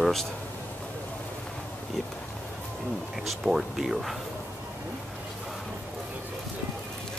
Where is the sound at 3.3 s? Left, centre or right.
Centre.